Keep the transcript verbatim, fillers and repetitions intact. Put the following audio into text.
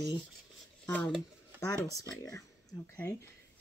Um, bottle sprayer, okay?